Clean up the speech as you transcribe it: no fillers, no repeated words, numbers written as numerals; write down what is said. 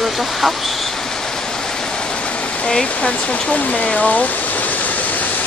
Little house. Okay, Penn Central Mail.